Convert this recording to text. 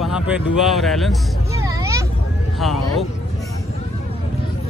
वहाँ पे दुआ और एलेंस। हाँ वो।